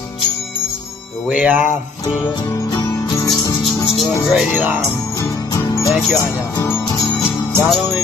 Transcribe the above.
The way I feel. Doing great, Elam. Thank you, Anya. God only.